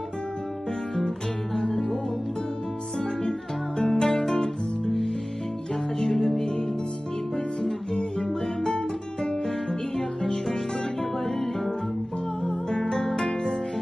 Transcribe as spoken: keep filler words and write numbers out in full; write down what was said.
Мне не надо долго вспоминать. Я хочу любить и быть любимым, и я хочу, чтобы не болела мать.